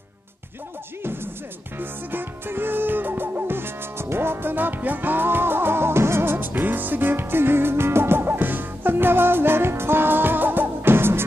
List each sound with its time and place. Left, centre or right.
1.8 s music: right